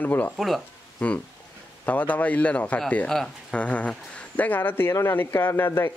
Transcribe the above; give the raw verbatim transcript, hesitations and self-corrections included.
පුළුවන්. පුළුවන්. හ්ම්. තව තව ඉල්ලනවා කට්ටිය. දැන් අර තියෙනවනේ අනික් කාරණයක් දැන්.